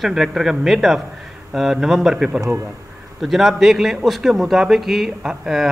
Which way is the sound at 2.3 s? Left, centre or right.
Right.